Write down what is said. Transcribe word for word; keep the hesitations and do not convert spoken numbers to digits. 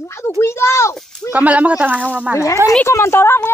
ꯀꯃꯜ ꯑꯃꯈꯛꯇ ꯉꯥꯏꯍꯧꯔ ꯃꯥꯜꯂꯦ꯫ ꯃꯤ ꯀꯃꯜ ꯇꯔꯥꯃꯨꯛ।